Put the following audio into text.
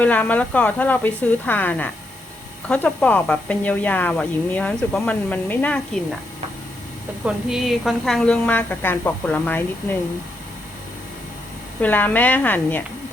เวลามะละกอถ้าเราไปซื้อทานอ่ะ เขาจะปอกแบบเป็นยาวๆอ่ะหญิงมีความรู้สึกว่ามันไม่น่ากินอ่ะ เป็นคนที่ค่อนข้างเรื่องมากกับการปอกผลไม้นิดนึง เวลาแม่หั่นเนี่ย